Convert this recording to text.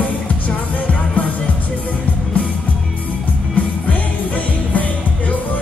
Chavegar com a gente, vem. Vem, vem, vem, eu vou.